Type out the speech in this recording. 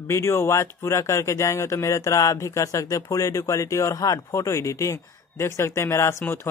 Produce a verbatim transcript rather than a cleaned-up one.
Video watch पूरा करके जाएंगे तो मेरे तरह आप भी कर सकते हैं full H D quality और hard photo editing. देख सकते हैं मेरा स्मूथ।